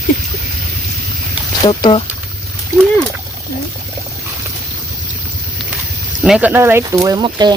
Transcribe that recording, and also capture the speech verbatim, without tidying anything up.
Tôi tôi. Mẹ có đây lấy tuổi mất kê.